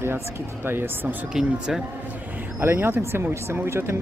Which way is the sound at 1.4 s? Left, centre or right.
Centre.